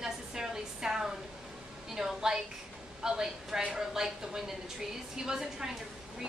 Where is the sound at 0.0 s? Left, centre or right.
Centre.